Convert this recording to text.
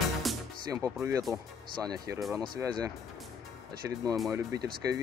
Всем по привету, Саня Херрера на связи. Очередное мое любительское